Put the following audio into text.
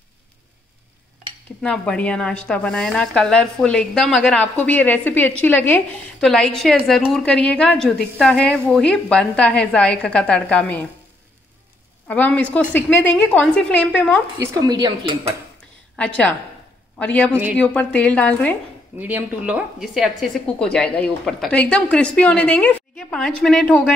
कितना बढ़िया नाश्ता बना है ना, कलरफुल एकदम। अगर आपको भी ये रेसिपी अच्छी लगे तो लाइक शेयर ज़रूर करिएगा। जो दिखता है वो ही बनता है जायका का तड़का में। अब हम इसको सिकने देंगे कौन सी फ्लेम पे मॉम? इसको मीडियम फ्लेम पर। अच्छा, और ये अब उसके ऊपर तेल डाल रहे हैं medium to low, जिससे अच्छे से कुक हो जाएगा ये ऊपर तक। तो एकदम क्रिस्पी होने देंगे। देखिए 5 मिनट हो गए।